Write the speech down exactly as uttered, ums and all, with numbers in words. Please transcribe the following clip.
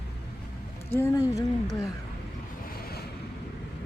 얘는 이름이 뭐야?